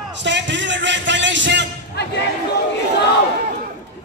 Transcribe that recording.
Stop human rights violation!